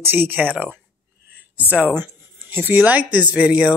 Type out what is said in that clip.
Teakettle. So if you like this video,